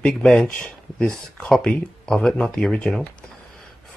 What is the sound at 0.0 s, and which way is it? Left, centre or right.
Speech, centre.